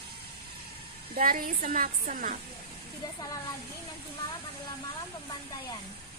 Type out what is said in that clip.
Dari semak-semak. Tidak salah lagi, nanti malam adalah malam pembantaian.